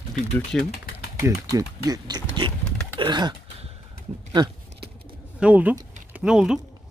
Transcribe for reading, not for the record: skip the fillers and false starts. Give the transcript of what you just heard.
Bir dökeyim. Gel gel gel gel gel. Ne oldu? Ne oldu?